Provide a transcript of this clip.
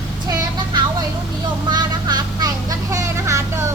เชฟนะคะวัยรุ่นนิยมมากนะคะ แต่งก็เท่นะคะ เดิม